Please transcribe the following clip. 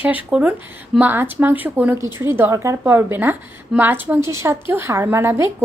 বিশ্বাস করুন, মাছ মাংস কোনো কিছুরই দরকার পড়বে না। মাছ মাংসের স্বাদকেও হার মানাবে।